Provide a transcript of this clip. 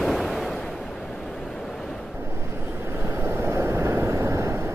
(no speech)